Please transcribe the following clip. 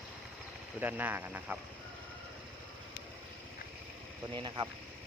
ดูด้านหน้ากันนะครับ ตัวนี้นะครับ